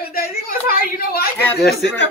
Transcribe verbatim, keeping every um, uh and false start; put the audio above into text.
That thing was hard. You know why? Because it was in the